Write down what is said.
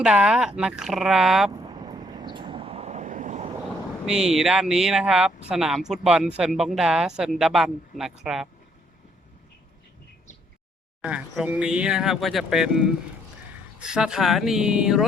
ดานะครับ นี่ด้านนี้นะครับ สนามฟุตบอลเซินบองดาเซินดาบันนะครับ ตรงนี้นะครับก็จะเป็น สถานีรถ